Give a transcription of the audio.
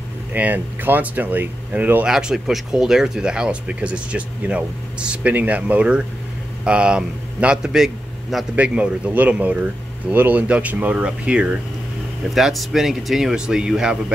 and constantly, and it'll actually push cold air through the house because it's just, you know, spinning that motor. Not the big motor, the little motor, the little induction motor up here. If that's spinning continuously, you have a